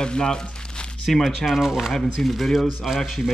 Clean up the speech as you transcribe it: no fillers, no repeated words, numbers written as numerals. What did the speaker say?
Have not seen my channel or haven't seen the videos, I actually